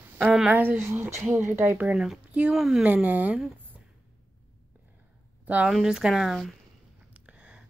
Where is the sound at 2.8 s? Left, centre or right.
Right.